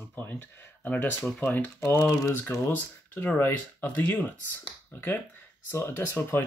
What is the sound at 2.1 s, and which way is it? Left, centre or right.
Speech, left.